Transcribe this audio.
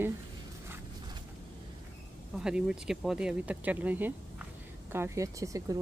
और हरी मिर्च के पौधे अभी तक चल रहे हैं, काफ़ी अच्छे से ग्रो।